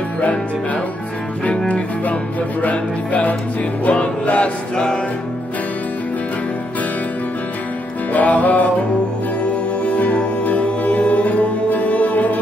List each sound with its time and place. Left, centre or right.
2.6 s music: left
8.1 s music: left